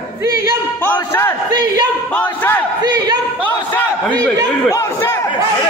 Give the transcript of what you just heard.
CM Power Star, CM Power Star, CM Power Star, CM Power Star.